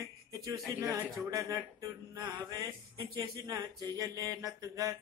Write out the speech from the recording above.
చూసినా చూడనట్టున్నావే, ఏం చేసినా చెయ్యలేనట్టుగా.